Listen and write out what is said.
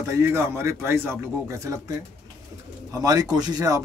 बताइएगा हमारे प्राइस आप लोगों को कैसे लगते हैं। हमारी कोशिश है आप।